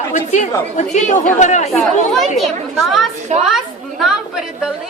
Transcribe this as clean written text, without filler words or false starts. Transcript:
Оці договори і Сьогодні нам передали.